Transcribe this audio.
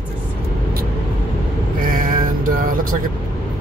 And looks like it.